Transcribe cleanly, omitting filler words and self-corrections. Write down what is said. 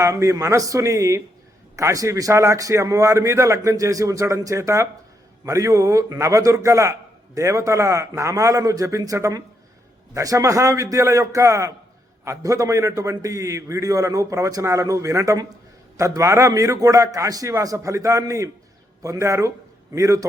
మీ మనస్సుని కాశీ విశాలాక్షి అమ్మవారి మీద లగ్నం చేసి ఉంచడం చేత మరియు నవదుర్గల దేవతల నామాలను జపించటం, దశమహావిద్యల యొక్క అద్భుతమైనటువంటి వీడియోలను ప్రవచనాలను వినటం, తద్వారా మీరు కూడా కాశీవాస ఫలితాన్ని పొందారు. మీరు.